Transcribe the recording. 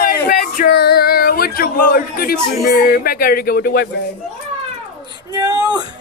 Adventure with your boy Skinny Finny. Back at it again with the white man. No.